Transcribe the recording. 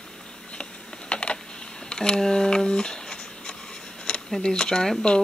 And made these giant bows.